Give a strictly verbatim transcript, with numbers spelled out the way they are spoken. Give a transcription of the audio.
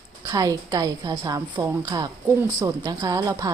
ไข่ไก่ค่ะสามฟองค่ะ กุ้งสดนะคะ เราผ่า